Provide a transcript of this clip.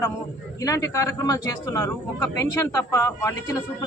ఇలాంటి కార్యక్రమాలు చేస్తున్నారు. ఒక్క పెన్షన్ తప్ప వాళ్ళు ఇచ్చిన సూపర్.